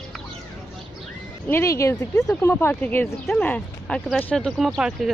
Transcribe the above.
Nereye gezdik biz? Dokuma Parkı gezdik değil mi? Arkadaşlar Dokuma Parkı.